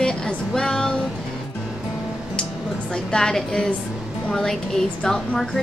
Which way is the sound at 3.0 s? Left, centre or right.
Centre.